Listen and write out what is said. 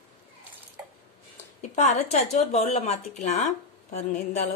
இப்போ அரைச்சாச்சு, ஒரு பவுலில் மாற்றிக்கலாம். பாருங்க, இந்த அளவு.